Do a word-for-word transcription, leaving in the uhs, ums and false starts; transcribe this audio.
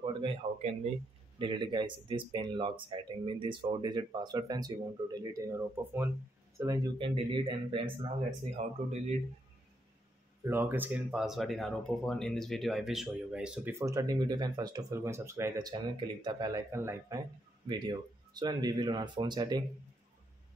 What guys, how can we delete guys this pin lock setting, mean this four digit password friends you want to delete in your Oppo phone. So when you can delete. And friends, now let's see how to delete lock screen password in our Oppo phone. In this video I will show you guys. So before starting video friends, first of all go and subscribe the channel, click the bell icon, like my video. So and we will on our phone setting.